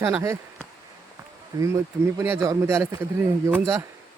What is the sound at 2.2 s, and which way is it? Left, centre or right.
Speech, centre.